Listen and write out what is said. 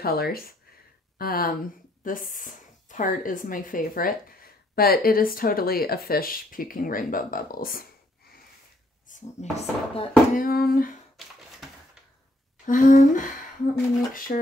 Colors. This part is my favorite, but it is totally a fish puking rainbow bubbles. So let me set that down. Let me make sure.